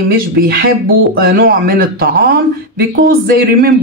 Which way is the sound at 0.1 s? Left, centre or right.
Right.